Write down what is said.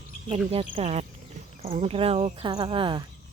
บรรยากาศ ของเราค่ะ